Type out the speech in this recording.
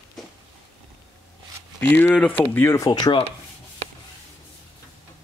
Beautiful, beautiful truck.